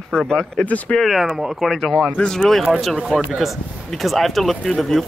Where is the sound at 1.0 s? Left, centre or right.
Centre.